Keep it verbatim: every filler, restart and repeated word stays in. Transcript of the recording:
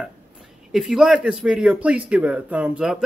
If you like this video, please give it a thumbs up.